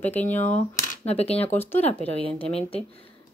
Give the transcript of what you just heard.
Una pequeña costura, pero evidentemente.